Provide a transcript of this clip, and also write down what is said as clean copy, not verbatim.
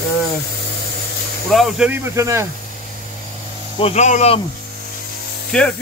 Prav vse ribičane pozdravljam. Cerkvi.